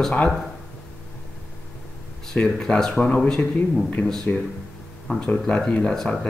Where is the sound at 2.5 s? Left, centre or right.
Centre.